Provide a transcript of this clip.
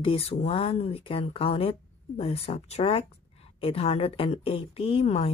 This one we can count it by subtract 880